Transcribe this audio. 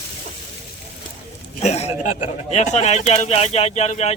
111 રૂપિયા, 11, 11 રૂપિયા.